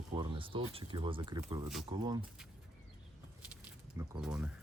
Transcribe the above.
Опорний стовпчик, його закріпили до колони.